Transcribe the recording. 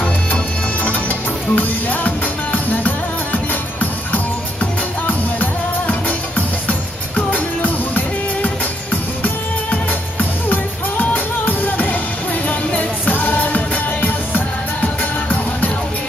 ولما ناداني حبي الأولاني كله جيت وجيت وفي حضنه اترميت وغنيت سلامة يا سلامة.